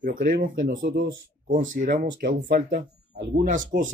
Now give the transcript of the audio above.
Pero creemos que nosotros consideramos que aún falta algunas cosas.